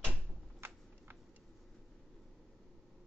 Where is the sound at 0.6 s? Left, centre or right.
Right.